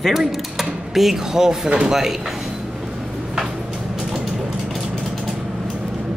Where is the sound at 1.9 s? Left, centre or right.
Centre.